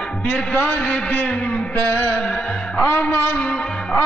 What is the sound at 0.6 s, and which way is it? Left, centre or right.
Music, left.